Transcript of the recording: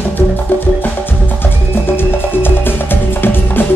(no speech)